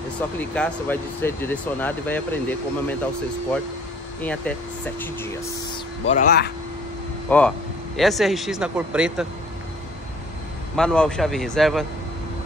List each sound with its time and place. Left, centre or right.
0.4 s speech: centre
4.2 s speech: centre
6.0 s speech: left
7.2 s speech: centre
10.8 s speech: centre